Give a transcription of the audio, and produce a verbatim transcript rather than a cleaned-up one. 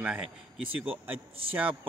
है। किसी को अच्छा।